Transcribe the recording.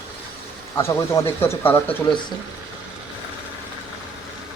আশা করি তোমরা দেখতে পাচ্ছ কালারটা চলে এসছে।